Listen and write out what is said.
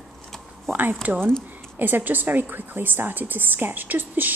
What I've done is I've just very quickly started to sketch just the